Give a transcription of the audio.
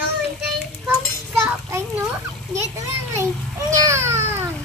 Tôi không sợ bạn nữa. Vậy tôi ăn liền nha.